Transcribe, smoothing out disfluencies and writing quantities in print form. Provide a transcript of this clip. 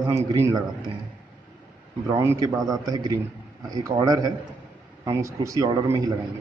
हम ग्रीन लगाते हैं, ब्राउन के बाद आता है ग्रीन। एक ऑर्डर है, हम उसको उसी ऑर्डर में ही लगाएंगे।